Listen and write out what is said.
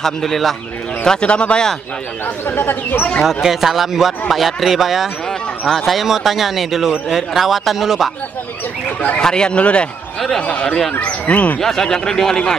Alhamdulillah. Kelas utama Pak ya? Oke, salam buat Pak Yatri Pak ya. Nah, saya mau tanya nih dulu, rawatan dulu Pak. Harian dulu deh. Ada harian. Ya, saya jangkrik 55.